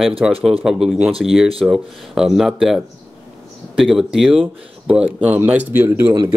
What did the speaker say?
iAvatar's clothes probably once a year, so not that big of a deal, but nice to be able to do it on the go.